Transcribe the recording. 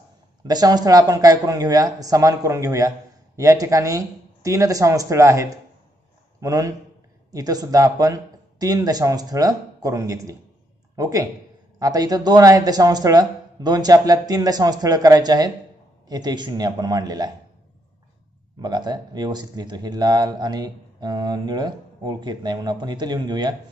दशांश स्थळ आपण काय करून घेऊया, समान करून घेऊया. या ठिकाणी 3 दशांश स्थळं आहेत म्हणून इथं सुद्धा आपण 3 दशांश स्थळं करून घेतली. ओके, आता इथं 2 आहेत दशांश स्थळं, 2चे आपल्या 3 दशांश स्थळं करायचे आहेत. येथे एक शून्य आपण मांडलेला आहे. बघा आता व्यवस्थित लिहितो, हे लाल आणि निळं ओळखू येत नाही म्हणून आपण इथं लिहून घेऊया.